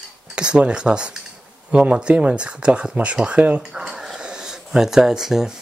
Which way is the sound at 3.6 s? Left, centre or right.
Centre.